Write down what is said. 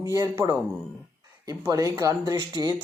ஏற்படும். இப்படி கண் திருஷ்டி.